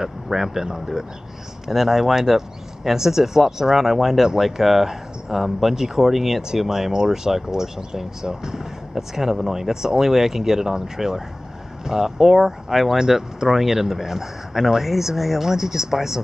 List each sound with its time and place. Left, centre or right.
0.0 s speech: centre